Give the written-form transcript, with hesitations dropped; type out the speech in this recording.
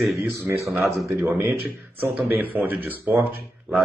Serviços mencionados anteriormente são também fonte de esporte,